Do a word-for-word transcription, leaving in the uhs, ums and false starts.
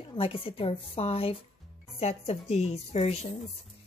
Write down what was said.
Like I said, there are five sets of these versions.